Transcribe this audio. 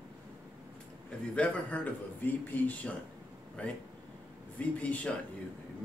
If you've ever heard of a VP shunt, right? VP shunt, you